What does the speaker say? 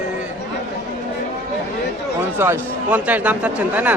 50। 50 দাম চাচ্ছেন, তাই না?